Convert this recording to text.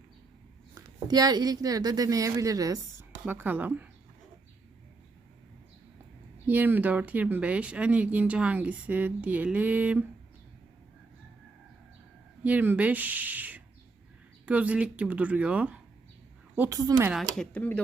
Diğer ilikleri de deneyebiliriz. Bakalım. 24, 25. En ilginci hangisi diyelim. 25 göz ilik gibi duruyor. 30'u merak ettim. Bir de